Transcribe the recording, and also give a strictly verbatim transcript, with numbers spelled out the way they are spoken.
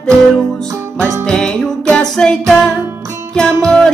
Deus, mas tenho que aceitar que amor.